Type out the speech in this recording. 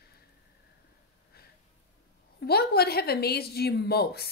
What would have amazed you most